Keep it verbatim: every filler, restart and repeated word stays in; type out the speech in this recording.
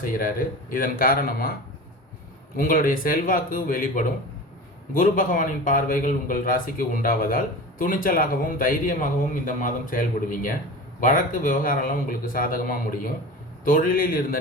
செய்கிறாரு. இதன் காரணமாக உங்களுடைய செல்வாக்கு வெளிப்படும். குரு பகவானின் பார்வைகள் உங்கள் ராசிக்கு உண்டாவதால் துணிச்சலாகவும் தைரியமாகவும் இந்த மாதம் செயல்படுவீங்க. வழக்கு விவகாரம்லாம் உங்களுக்கு சாதகமாக முடியும். தொழிலில் இருந்த